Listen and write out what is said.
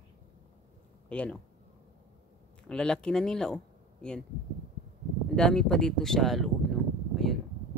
Ayan oh. Ang lalaki na nila oh. Ayan. Ang dami pa dito sa loob, no. Ayan oh.